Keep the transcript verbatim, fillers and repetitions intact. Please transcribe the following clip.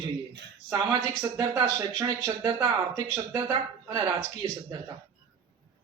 જોઈએ. સામાજિક સદ્ધરતા, શૈક્ષણિક સદ્ધરતા, આર્થિક સદ્ધરતા અને રાજકીય સદ્ધરતા.